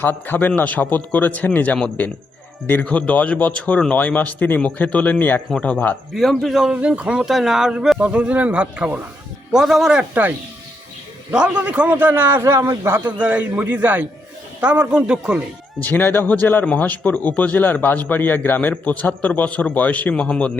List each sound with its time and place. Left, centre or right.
0.0 s speech: left
5.5 s speech: centre
9.5 s a man's voice: centre; by 12.4 s right
12.4 s speech: right
13.1 s speech: centre
15.8 s speech: left